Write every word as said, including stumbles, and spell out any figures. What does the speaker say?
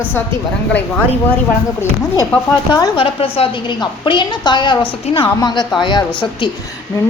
பிரசாத்தி வரங்களை வாரி வாரி வழங்கக்கூடிய. என்னங்க எப்போ பார்த்தாலும் வரப்பிரசாதிங்கிறீங்க, அப்படி என்ன தாயார் வசத்தின்னு? ஆமாங்க, தாயார் வசத்தி.